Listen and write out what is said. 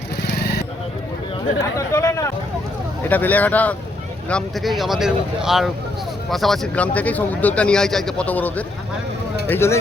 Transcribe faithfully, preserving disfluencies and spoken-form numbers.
এটা বেলেঘাটা গ্রাম থেকেই আমাদের আর পাশাপাশি গ্রাম থেকেই সব উদ্যোগটা নিয়ে হয়েছে আজকে পথ অবরোধের, এই জন্যই।